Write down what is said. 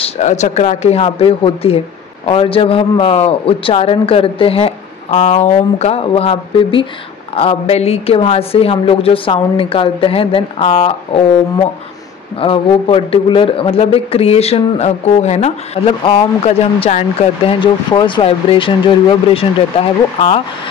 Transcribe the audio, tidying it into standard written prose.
चक्रा के यहाँ पे होती है। और जब हम उच्चारण करते हैं ओम का, वहाँ पे भी बेली के वहाँ से हम लोग जो साउंड निकालते हैं, then आ ओम, वो पर्टिकुलर मतलब एक क्रिएशन को है ना, मतलब ओम का जब हम चैंट करते हैं, जो फर्स्ट वाइब्रेशन, जो रिवर्बरेशन रहता है वो आ।